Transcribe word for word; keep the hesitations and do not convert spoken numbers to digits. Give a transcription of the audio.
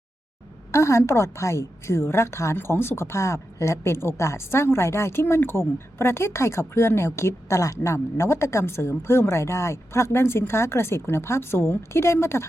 อาหารปลอดภัยคือรากฐานของสุขภาพ และเป็นโอกาสสร้างรายได้ที่มั่นคง ประเทศไทยขับเคลื่อนแนวคิด ตลาดนำนวัตกรรมเสริมเพิ่มรายได้ ผลักดันสินค้าเกษตรคุณภาพสูงที่ได้มาตรฐาน